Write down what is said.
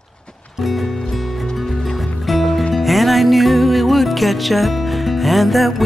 And I knew it would catch up and that we.